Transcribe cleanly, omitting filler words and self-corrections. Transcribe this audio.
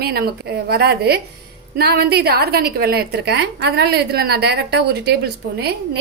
நமக்கு வராது. நான் வந்து இது ஆர்கானிக் வெல்லம் எடுத்திருக்கேன். அதனால இதில் நான் டைரெக்டாக ஒரு டேபிள் ஸ்பூனு.